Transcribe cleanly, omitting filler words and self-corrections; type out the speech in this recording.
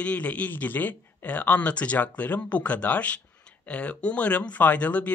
İle ilgili anlatacaklarım bu kadar. Umarım faydalı bir